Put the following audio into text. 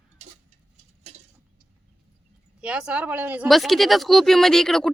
हे असं आरबाळ्यावानी. बस किती त्याच कोपीमध्ये इकडं कुठं.